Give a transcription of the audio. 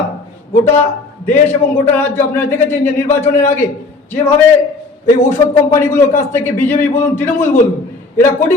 গোটা দেশ এবং গোটা রাজ্য আপনারা দেখেছেন যে নির্বাচনের আগে যেভাবে এই ঔষধ কোম্পানিগুলোর কাছ থেকে বিজেপি বলুন, তৃণমূল বলুন, এরা কোটি।